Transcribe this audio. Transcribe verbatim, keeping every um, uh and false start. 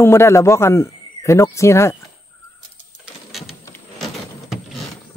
ມື້ໄດ້ລະບອກກັນໄອ້ນົກນີ້ຮະ.